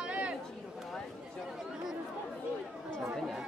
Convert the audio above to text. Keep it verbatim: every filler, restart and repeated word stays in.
Sente niente.